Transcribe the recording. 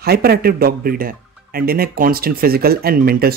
Hyper active dog breed है and इन्हें constant physical and mental.